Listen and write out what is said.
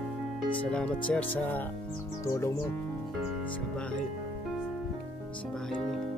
Salamat, sir, sa tulong mo sa bahay. Sa bahay niyo.